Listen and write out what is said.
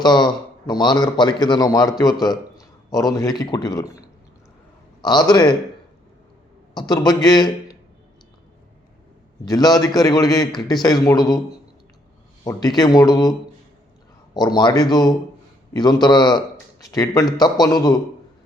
ನಮ್ಮ ಮಹಾನಗರ ಪಾಲಿಕೆಯಿಂದ ನಾವು ಮಾಡ್ತೀವತ್ತ ಅವರೊಂದು ಹೇಳಿಕೆ ಕೊಟ್ಟಿದ್ದರು. ಆದರೆ ಅದ್ರ ಬಗ್ಗೆ ಜಿಲ್ಲಾಧಿಕಾರಿಗಳಿಗೆ ಕ್ರಿಟಿಸೈಸ್ ಮಾಡೋದು, ಅವ್ರು ಟೀಕೆ ಮಾಡೋದು, ಅವ್ರು ಮಾಡಿದ್ದು ಇದೊಂಥರ ಸ್ಟೇಟ್ಮೆಂಟ್ ತಪ್ಪು ಅನ್ನೋದು.